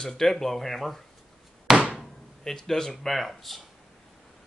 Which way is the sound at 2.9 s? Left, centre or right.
Centre.